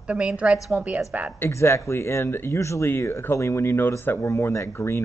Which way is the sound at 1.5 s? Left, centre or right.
Left.